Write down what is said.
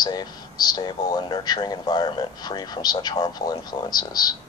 Safe, stable, and nurturing environment free from such harmful influences.